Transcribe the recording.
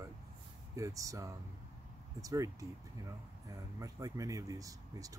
But it's very deep, you know, and much like many of these.